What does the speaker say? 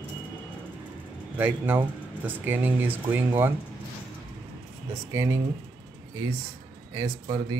Right now the scanning is going on. The scanning is as per the